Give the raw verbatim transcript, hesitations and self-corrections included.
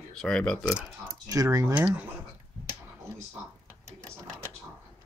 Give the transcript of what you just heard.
Sorry about the jittering there.